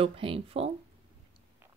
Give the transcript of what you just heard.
Painful.